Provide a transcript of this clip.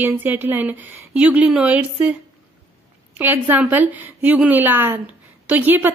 NCERT line है। Euglenoids example यूग्निलार। तो ये।